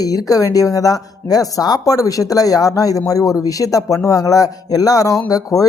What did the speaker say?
இருக்க வேண்டியவங்க தான். இங்கே சாப்பாடு விஷயத்தில் யாருன்னா இது மாதிரி ஒரு விஷயத்த பண்ணுவாங்களா? எல்லாரும் இங்கே கோயில்.